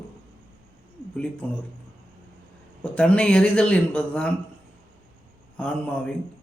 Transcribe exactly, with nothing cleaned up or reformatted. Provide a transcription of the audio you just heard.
விழிப்புணர்வு. இப்போ தன்னை அறிதல் என்பதுதான் ஆன்மாவின்.